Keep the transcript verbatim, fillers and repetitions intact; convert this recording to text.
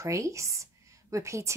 Crease, repeating.